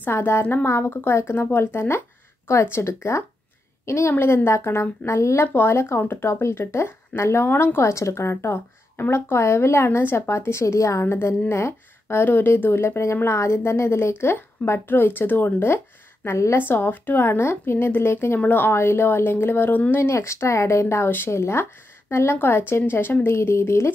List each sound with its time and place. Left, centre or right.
0.0 s a woman's voice: left
4.1 s speech: left
16.6 s speech: left